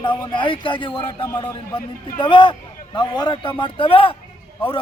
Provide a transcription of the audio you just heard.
ನಾವು ನ್ಯಾಯಕ್ಕಾಗಿ ಹೋರಾಟ ಮಾಡೋರು ಇಲ್ಲಿ ಬಂದು ನಿಂತಿದ್ದೇವೆ. ನಾವು ಹೋರಾಟ ಮಾಡ್ತೇವೆ. ಅವರ.